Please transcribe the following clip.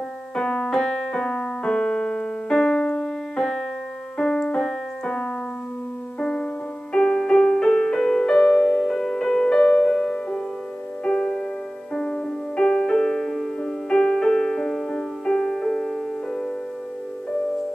(no speech)